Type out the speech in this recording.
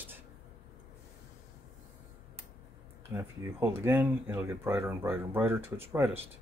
And if you hold again, it'll get brighter and brighter and brighter to its brightest.